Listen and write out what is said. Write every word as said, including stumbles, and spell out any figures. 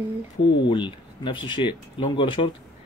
Pool، نفس الشيء، long ولا شورت؟